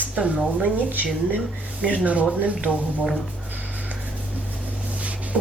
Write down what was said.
Встановлені чинним міжнародним договором.